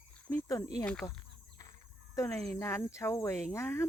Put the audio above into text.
มีต้นเอียงก่อน ต้นไอ้นานเชาเวยงาม